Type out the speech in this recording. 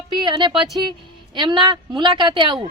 આપી અને પછી એમના મુલાકાતે આવવું.